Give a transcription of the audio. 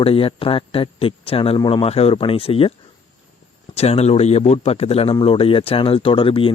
உடைய tractor tech channel மூலமாக விற்பனை செய்ய சேனலுடைய போர்ட் பக்கத்தில் நம்மளுடைய சேனல் தொடர்பு எண்.